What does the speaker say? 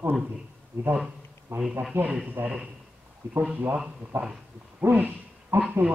Own thing without my interference directly, because you have a parent who is acting.